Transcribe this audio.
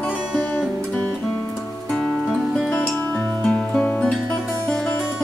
(no speech)